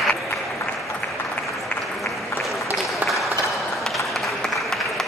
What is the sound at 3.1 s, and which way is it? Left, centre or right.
Applause, centre.